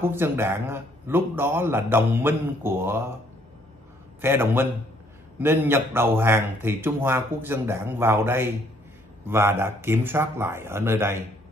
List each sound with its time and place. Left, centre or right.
0.0 s a man's voice: centre
4.2 s a man's voice: centre